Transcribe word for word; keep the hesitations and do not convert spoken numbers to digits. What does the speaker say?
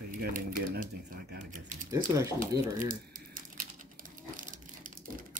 You guys didn't get nothing, so I gotta get something. This is actually good right here.